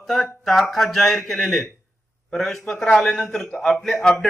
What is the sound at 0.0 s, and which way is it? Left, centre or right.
A man's voice, centre.